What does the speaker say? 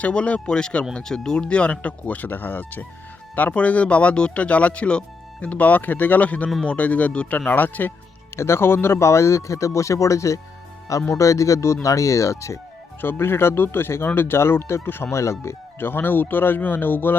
বলে পরিষ্কার মনে হচ্ছে, দূর দিয়ে অনেকটা কুয়াশা দেখা যাচ্ছে। তারপরে বাবা দুধটা জ্বালাচ্ছিল, কিন্তু বাবা খেতে গেল, সেজন্য মোটো এদিকে দুধটা নাড়াচ্ছে। এ দেখো বন্ধুরা, বাবা এদিকে খেতে বসে পড়েছে আর মোটো এদিকে দুধ নাড়িয়ে যাচ্ছে। 24 লিটার দুধ তো, সেই কারণে একটু জাল উঠতে একটু সময় লাগবে। যখন উত্তর আসবে মানে উগল।